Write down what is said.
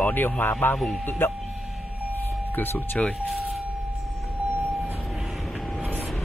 Có điều hòa 3 vùng tự động. Cửa sổ trời.